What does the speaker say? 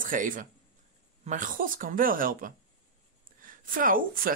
Geven. Maar God kan wel helpen. Vrouw vraagt.